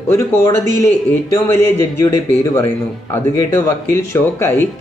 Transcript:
ഒരു കോടതിയിലെ ഏറ്റവും വലിയ ജഡ്ജിയുടെ പേര് പറയുന്നു. അത് കേട്ട് വക്കീൽ ഷോക്കായി.